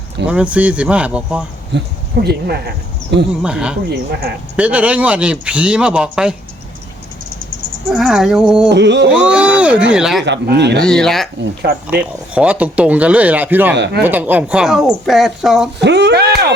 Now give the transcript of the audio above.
มันเป็นซีสิมาบอกพ่อ ผู้หญิงมาหา ยิ่งมาหา ผู้หญิงมาหา เป็นอะไรงวดนี่ผีมาบอกไป หาอยู่ เออนี่ละ ครับนี่ละ นี่ละ ช็อตเด็ด ขอตรงๆกันเลยล่ะพี่น้องไม่ต้องอ้อมค้อม 982 9